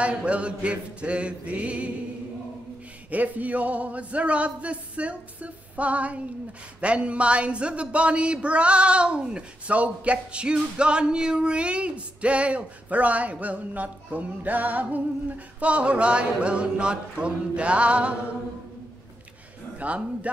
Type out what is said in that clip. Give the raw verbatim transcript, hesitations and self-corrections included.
I will give to thee. If yours are of the silks of fine, then mine's of the bonny brown. So get you gone, you Redesdale, for I will not come down, for I will not come down. Come down.